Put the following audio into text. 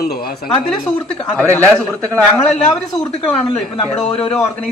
അതിലെ സുഹൃത്തുക്കൾ, അവരെല്ലാ സുഹൃത്തുക്കളാ. ഞങ്ങളെല്ലാവരും സുഹൃത്തുക്കളാണല്ലോ. ഇപ്പൊ നമ്മുടെ ഓരോരോ.